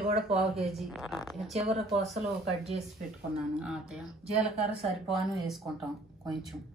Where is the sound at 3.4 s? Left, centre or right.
Centre.